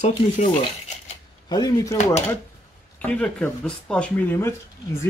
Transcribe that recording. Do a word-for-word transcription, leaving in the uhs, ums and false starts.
صوت متر واحد، هذه المتر واحد كي نركب ب ستاش مليمتر نزيد.